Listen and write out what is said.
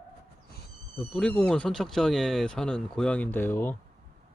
뿌리공원 선착장에 사는 고양인데요.